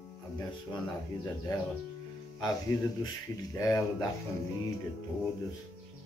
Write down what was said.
Abençoando a vida dela, a vida dos filhos dela, da família todas.